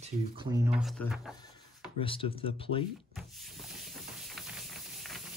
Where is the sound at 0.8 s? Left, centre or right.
Centre.